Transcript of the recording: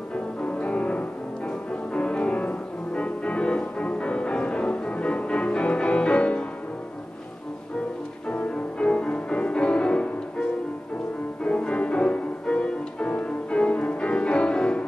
(no speech)